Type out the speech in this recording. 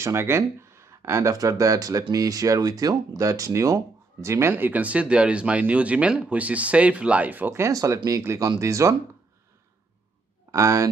Again, and after that let me share with you that new Gmail. You can see there is my new Gmail, which is Save Life. Okay, so let me click on this one, and